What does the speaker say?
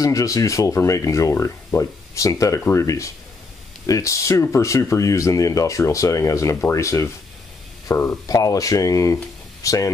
Isn't just useful for making jewelry, like synthetic rubies. It's super, super used in the industrial setting as an abrasive for polishing, sanding.